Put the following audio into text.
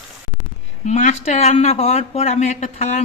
মাছটা রান্না হওয়ার পর আমি একটা থালার